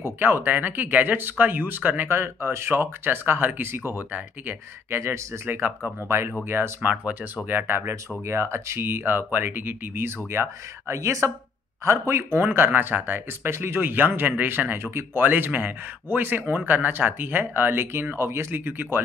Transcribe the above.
को क्या होता है ना कि गैजेट्स का यूज़ करने का शौक चस्का हर किसी को होता है, ठीक है। गैजेट्स जैसे लाइक आपका मोबाइल हो गया, स्मार्ट वॉचेस हो गया, टैबलेट्स हो गया, अच्छी क्वालिटी की टीवीज़ हो गया, ये सब हर कोई ओन करना चाहता है। स्पेशली जो यंग जनरेशन है जो कि कॉलेज में है वो इसे ओन करना चाहती है, लेकिन ऑब्वियसली क्योंकि कॉलेज